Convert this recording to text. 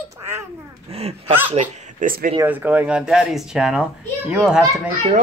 Actually, this video is going on Daddy's channel. You will have to make your